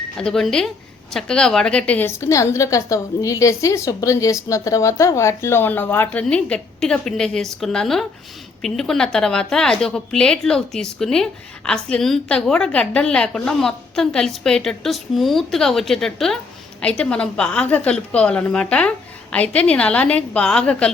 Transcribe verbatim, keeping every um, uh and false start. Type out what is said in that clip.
అదిగోండి, చక్కగా వడగట్టేసుకుని అందులో కాస్త నీళ్ళేసి శుభ్రం చేసుకున్న తర్వాత వాటిలో ఉన్న వాటర్ని గట్టిగా పిండేసేసుకున్నాను. పిండుకున్న తర్వాత అది ఒక ప్లేట్లోకి తీసుకుని అసలు ఎంత కూడా గడ్డలు లేకుండా మొత్తం కలిసిపోయేటట్టు స్మూత్గా వచ్చేటట్టు అయితే మనం బాగా కలుపుకోవాలన్నమాట. అయితే నేను అలానే బాగా కలుపు.